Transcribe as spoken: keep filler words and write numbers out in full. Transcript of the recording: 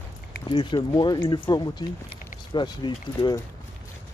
Gave them more uniformity, especially to the.